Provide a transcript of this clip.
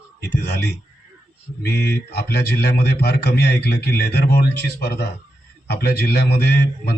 इथे झाली. मी आपल्या जिल्ह्यामध्ये फार कमी ऐकलं की लेदर बॉलची स्पर्धा आपल्या जिल्ह्यामध्ये.